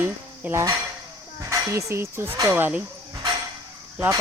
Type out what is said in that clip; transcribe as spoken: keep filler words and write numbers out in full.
ఇలా తీసి చూసుకోవాలి. లోపల.